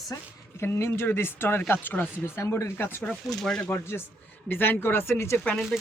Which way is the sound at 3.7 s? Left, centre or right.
Left.